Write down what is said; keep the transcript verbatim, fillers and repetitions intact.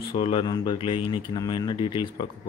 Solar நண்பர்களே, இன்றைக்கி நம்ம என்ன டீட்டெயில்ஸ் பார்க்க.